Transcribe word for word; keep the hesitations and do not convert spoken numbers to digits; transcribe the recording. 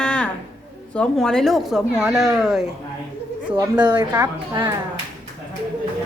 สวมหัวเลยลูกสวมหัวเลย สวมเลยครับอ่า